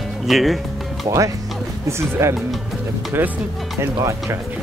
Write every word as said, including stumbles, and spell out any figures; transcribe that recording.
U, Y. This is um, a person and bike track.